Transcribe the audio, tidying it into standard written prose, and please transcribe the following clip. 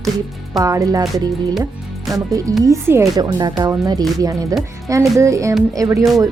ഒത്തിരി പാടില്ലാത്ത രീതിയിൽ നമുക്ക് ഈസി ആയിട്ട് ഉണ്ടാക്കാവുന്ന രീതിയാണിത്. ഞാനിത് എവിടെയോ.